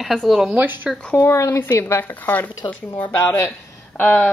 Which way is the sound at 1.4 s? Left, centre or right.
Left.